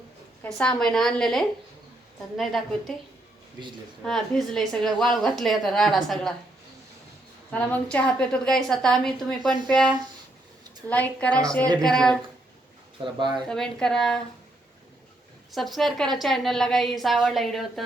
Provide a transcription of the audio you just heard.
काय सामान आणलेलं आहे तर नाही दाखवते. भिजले. हा, भिजलंय सगळं, वाळू घातलंय आता राडा सगळा. चला मग, चहा पितो गाईस आता आम्ही. तुम्ही पण प्या. लाईक करा, शेअर करा. चला, बाय. कमेंट करा, सबस्क्राईब करा चॅनलला गाईस, आवडला व्हिडिओ तर.